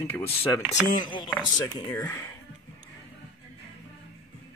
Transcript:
Think it was 17. Hold on a second here.